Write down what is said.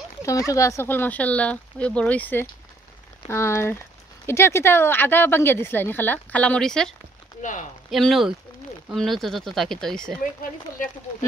Tomato গাছ অকল মাশাআল্লাহ, ওই বড় অইছে। আর ইটা কিতা আগা ভাঙ্গিয়া দিছলায় নি খালা? খালা মরিচের? না। এমনেউ? এমনেউ তো তাকিত অইছে।